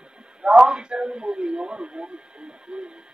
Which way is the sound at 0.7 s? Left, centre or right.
Right.